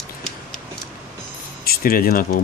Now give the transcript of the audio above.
4 одинаковых.